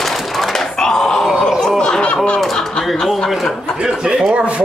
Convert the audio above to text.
Oh! You're going with it. Yeah, take 4.